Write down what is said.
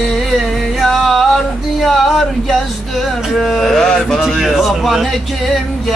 Diyar diyar gezdirir. Helal bana da ya. Baban hekim.